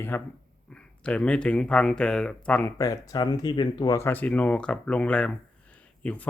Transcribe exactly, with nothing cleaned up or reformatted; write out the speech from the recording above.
ครับ แต่ไม่ถึงพังแต่ฝั่งแปดชั้นที่เป็นตัวคาสิโนกับโรงแรม อีก